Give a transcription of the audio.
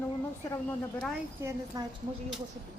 Але воно все одно набирається, я не знаю, чи може його щоб.